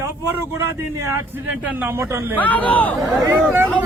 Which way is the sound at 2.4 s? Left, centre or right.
Centre.